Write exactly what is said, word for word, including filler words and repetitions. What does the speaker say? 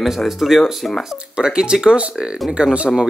Mesa de estudio, sin más. Por aquí, chicos, eh, Nika nos ha movido.